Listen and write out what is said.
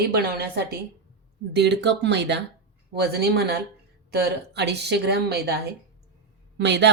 बनवण्यासाठी 1.5 कप मैदा, वजनी म्हणाल तर 250 ग्रॅम मैदा आहे. मैदा.